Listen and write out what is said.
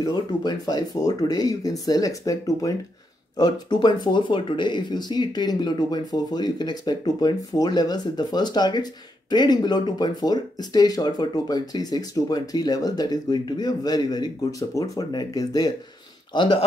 Below 2.54 today, you can sell, expect 2.44 today. If you see it trading below 2.44, you can expect 2.4 levels in the first targets. Trading below 2.4, stay short for 2.36, 2.3 levels. That is going to be a very, very good support for Natgas there. On the